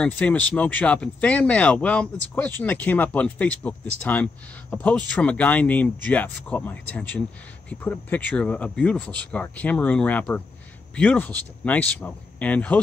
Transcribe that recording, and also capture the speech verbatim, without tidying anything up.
And Famous Smoke Shop and fan mail. Well, it's a question that came up on Facebook this time. A post from a guy named Jeff caught my attention. He put a picture of a, a beautiful cigar, Cameroon wrapper, beautiful stick, nice smoke, and